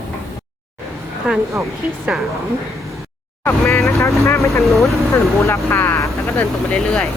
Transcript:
ทางออกที่3ออกมานะคะจะข้ามไปทางนู้นถนนบูรพาแล้วก็เดินตรงไปเรื่อยๆ